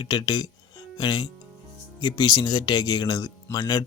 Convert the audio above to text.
ഇട്ടിട്ട് ആണ് ഗപ്പീസിനെ സെറ്റാക്കിയേക്കണത്. മണ്ണ്.